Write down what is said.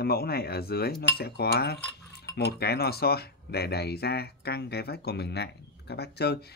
Mẫu này ở dưới nó sẽ có một cái lò xo để đẩy ra căng cái vách của mình lại các bác chơi.